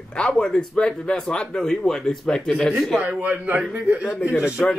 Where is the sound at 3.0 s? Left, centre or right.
Right.